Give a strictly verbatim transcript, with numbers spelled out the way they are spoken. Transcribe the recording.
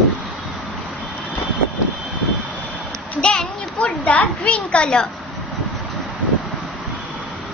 Then you put the green color.